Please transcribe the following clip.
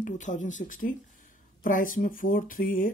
2016, price में 438।